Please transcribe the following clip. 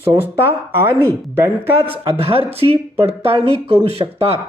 संस्था आणि बँकाच आधारची पडताळणी करू शकतात.